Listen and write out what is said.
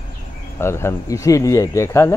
और हम इसीलिए देखा ना।